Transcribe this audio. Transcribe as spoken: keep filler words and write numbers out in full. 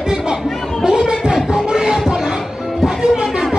Muxu mete tongore ya tala. Fadi.